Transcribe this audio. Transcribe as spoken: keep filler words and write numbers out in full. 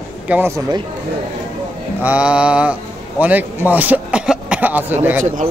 কেমন আছেন ভাই? অনেক মাছ আছে দেখা যায়।